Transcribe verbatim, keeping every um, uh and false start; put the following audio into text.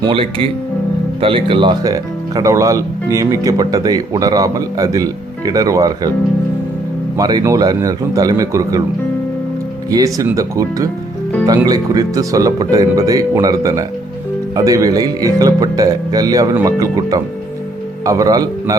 மூலைக்கு தலைக்கல்லாக கடவுளால் நியமிக்கப்பட்டதை உணராமல் அதில் இடறுவார்கள். மறைநூல் அறிஞர்களும் தலைமை குருக்களும் இயேசு இந்த கூற்று தங்களை குறித்து சொல்லப்பட்டது என்பதை உணர்ந்தன. அதே வேளையில் இகழப்பட்ட கலிலேயாவின் மக்கள் கூட்டம் அவரால்.